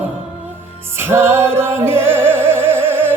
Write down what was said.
사랑해.